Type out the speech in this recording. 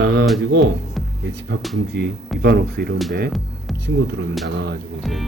나가가지고 집합 금지 위반 없어 이런데 신고 들어오면 나가가지고 이제.